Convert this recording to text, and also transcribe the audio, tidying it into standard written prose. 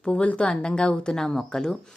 పువ్వులతో అందంగా ఊగుతున్న మొక్కలు.